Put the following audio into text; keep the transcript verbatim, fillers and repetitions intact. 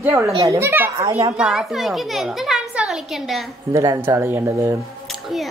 ഉള്ളെന്തായാലും ഞാൻ പാട്ടിന് എന്ത് ഡാൻസാ കളിക്കണ്ടേ? എന്ത് ഡാൻസാ കളിക്കേണ്ടത്?